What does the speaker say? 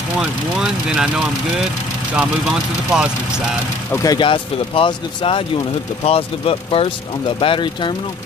0.1, then I know I'm good, so I'll move on to the positive side. Okay guys, for the positive side, you want to hook the positive up first on the battery terminal.